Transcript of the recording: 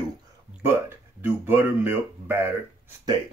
But do buttermilk battered steak.